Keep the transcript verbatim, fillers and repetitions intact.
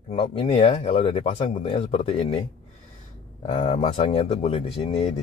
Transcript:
Knob ini ya, kalau udah dipasang bentuknya seperti ini. Nah, masangnya itu boleh di sini, di